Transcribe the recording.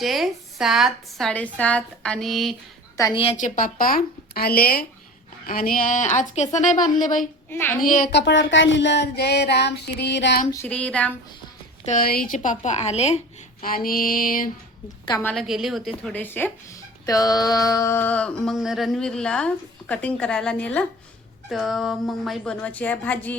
7, 7:30 आणि तानियाचे पापा आले आणि आज केस नाही बांधले बाई. आणि हे कपाळावर काय लिहिलं? जय राम श्री राम श्री राम. तर हिचे पापा आले आणि कामाला गेले होते थोडेसे, तर मग रणवीरला कटिंग करायला नेलं. तर मग माई बनवायची आहे भाजी.